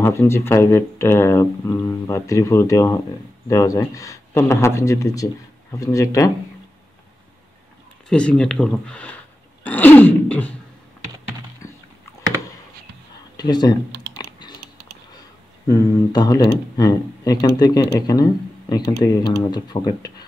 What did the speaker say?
Half inch 5 8 বা 3 4 দেওয়া যায়। তো আমরা হাফ ইঞ্চি দিচ্ছি, হাফ ইঞ্চি একটা ফেসিং অ্যাড করবো, ঠিক আছে। তাহলে হ্যাঁ, এখান থেকে এখানে, এখান থেকে এখানে আমাদের পকেট।